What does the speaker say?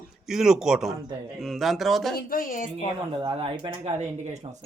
ఇది నొక్కోవటం. అంతే. దాని తర్వాత దీంట్లో వేసుకోవడం. ఇంకేముండదు, అది అయిపోయినాక అదే ఇండికేషన్ వస్తుంది.